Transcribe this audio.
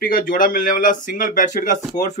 का जोड़ा मिलने वाला, सिंगल बेडशीट का 450।